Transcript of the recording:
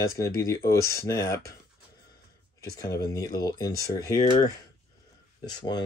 That's going to be the OhSnap, which is kind of a neat little insert here. This one